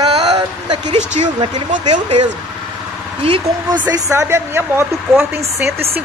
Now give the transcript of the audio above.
Naquele estilo, naquele modelo mesmo. E como vocês sabem, a minha moto corta em 150.